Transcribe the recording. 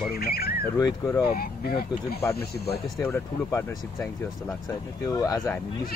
भनौँ न, रोहितको र विनोदको जुन पार्टनरसिप भयो, त्यस्तै एउटा ठुलो पार्टनरसिप चाहिन्थ्यो जस्तो लाग्छ, होइन? त्यो आज हामी मिस।